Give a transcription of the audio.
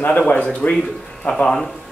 Otherwise agreed upon.